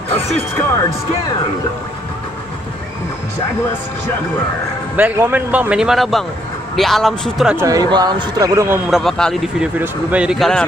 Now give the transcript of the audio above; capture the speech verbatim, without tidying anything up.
Assist card scanned. Jugglus Juggler. Banyak komen, "Bang, main di mana, Bang?" Di Alam Sutera, coy, di Mall Alam Sutera. Gue udah ngomong berapa kali di video-video sebelumnya, jadi kalian.